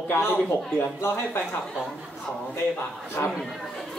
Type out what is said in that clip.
การนี้ไป6 เดือน เราให้แฟนคลับของเต้ฟัง ครับ